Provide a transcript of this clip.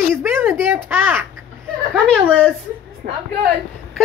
He's been in the damn tack. Come here, Liz. I'm good.